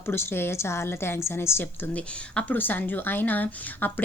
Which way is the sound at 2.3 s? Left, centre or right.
Left.